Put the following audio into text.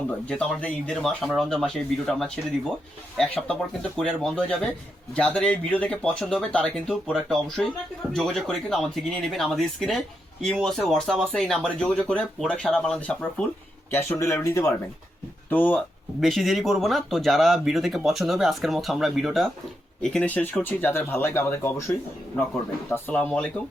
যেহেতু আমাদের ঈদের মাস, আমরা রমজান মাসে এই ভিডিওটা আমরা ছেড়ে দিব। এক সপ্তাহ পর কিন্তু কুরিয়ার বন্ধ হয়ে যাবে। যাদের এই ভিডিও দেখে পছন্দ হবে তারা কিন্তু প্রোডাক্টটা অবশ্যই যোগাযোগ করে কিন্তু আমাদের থেকে নিয়ে নেবেন। আমাদের স্ক্রিনে ইমো আছে, হোয়াটসঅ্যাপ আছে, এই নাম্বারে যোগাযোগ করে প্রোডাক্ট সারা বাংলাদেশ আপনার full cash on delivery নিতে পারবেন। তো বেশি দেরি করবো না। তো যারা ভিডিও দেখে পছন্দ হবে, আজকের মতো আমরা ভিডিওটা এখানে শেষ করছি। যাদের ভালো লাগবে আমাদেরকে অবশ্যই নক করবেন। তো আসসালামু আলাইকুম।